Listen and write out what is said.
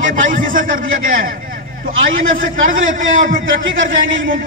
22% कर दिया गया है। तो IMF से कर्ज लेते हैं और फिर तरक्की कर जाएंगे, ये मुमकिन।